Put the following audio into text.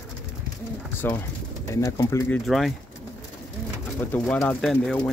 So they're not completely dry. I put the water out there and they all went.